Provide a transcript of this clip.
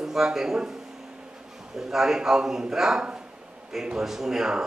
Sunt foarte mulți care au intrat pe pășunea.